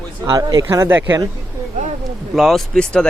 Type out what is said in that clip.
আর এখানে দেখেন ব্লাউজ পিসটা।